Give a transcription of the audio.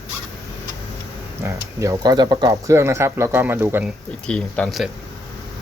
เดี๋ยวก็จะประกอบเครื่องนะครับ แล้วก็มาดูกันอีกทีตอนเสร็จ